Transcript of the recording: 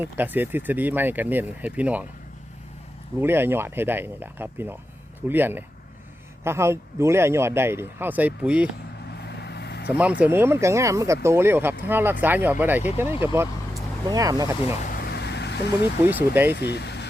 เกษตรทฤษฎีใหม่ก็เน้นให้พี่น้อง ดูแลยอดให้ได้นี่แหละครับพี่น้องทุเรียนเนี่ย ถ้าเราดูแลยอดได้ดิเราใส่ปุ๋ย สม่ำเสมอมันก็งามมันก็โตเร็วครับ ถ้าเรารักษายอดบ่ได้เฮ็ดจังได๋ก็บ่งามนะครับพี่น้อง มันบ่มีปุ๋ยสูตรใดที่